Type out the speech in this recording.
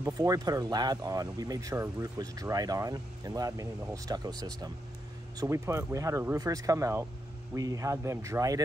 Before we put our lath on, we made sure our roof was dried on, and lath meaning the whole stucco system. So we had our roofers come out, we had them dry it.